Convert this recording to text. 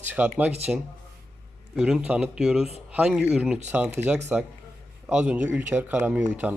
Çıkartmak için ürün tanıt diyoruz. Hangi ürünü tanıtacaksak, az önce Ülker Karamio'yu tanıttık.